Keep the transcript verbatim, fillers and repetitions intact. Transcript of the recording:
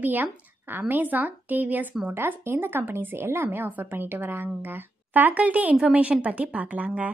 I B M, Amazon, T V S Motors இந்த companies எல்லாமே offer பண்ணிட்டு வராங்க. ஃபேக்கல்ட்டி இன்ஃபர்மேஷன் பற்றி பார்க்கலாங்க.